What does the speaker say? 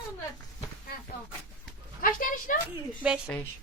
Onlar. Ha, tamam. Kaç tane şınav? 5. 5.